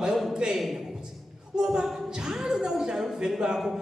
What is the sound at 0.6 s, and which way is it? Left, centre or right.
Speech, centre.